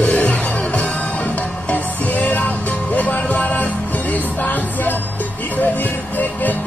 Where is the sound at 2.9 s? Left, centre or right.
Left.